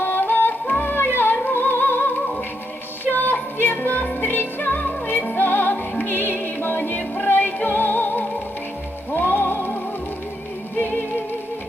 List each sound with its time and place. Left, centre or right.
0.0 s yodeling: left
0.9 s music: left
3.1 s music: left
10.8 s music: left